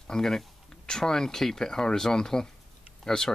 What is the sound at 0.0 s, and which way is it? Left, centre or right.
Speech, centre.